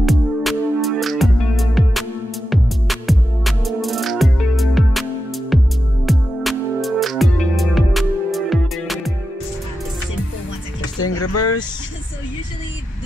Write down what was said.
The simple ones I can Testing reverse. So usually.